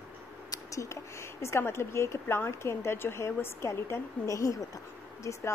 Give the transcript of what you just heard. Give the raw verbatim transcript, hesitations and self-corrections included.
ठीक है, इसका मतलब ये है कि प्लांट के अंदर जो है वो स्केलेटन नहीं होता। जिस तरह।